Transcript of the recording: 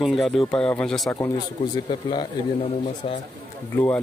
Konn gade oparavan jan sa konn ye sou Koze Pèp la, ebyen nan moman sa, dlo a.